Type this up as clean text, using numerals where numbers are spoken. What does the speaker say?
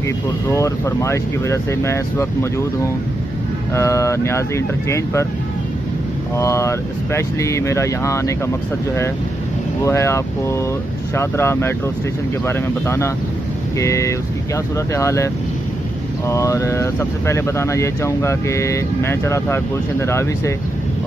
की पुरज़ोर फरमाइश की वजह से मैं इस वक्त मौजूद हूँ नियाज़ी इंटरचेंज पर। और स्पेशली मेरा यहाँ आने का मकसद जो है वो है आपको शाहदरा मेट्रो स्टेशन के बारे में बताना कि उसकी क्या सूरत हाल है। और सबसे पहले बताना ये चाहूँगा कि मैं चला था गुलशन रावी से।